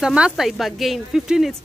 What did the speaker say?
A must I bargain. 15 is.